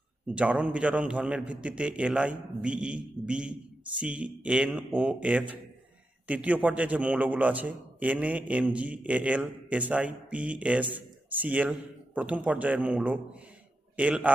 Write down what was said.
জারণ বিজারণ ধর্মের ভিত্তিতে Li, Be, B, C, N O F। তৃতীয় পর্যায়ে যে মৌলগুলো আছে Na, Mg, Al, Si, Ps, Cl প্রথম পর্যায়ের মৌল, Li।